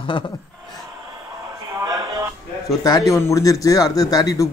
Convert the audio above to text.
So 31 முடிஞ்சிருச்சு. அடுத்து 32.